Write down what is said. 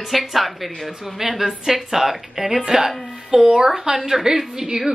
TikTok video to Amanda's TikTok, and it's got 400 views.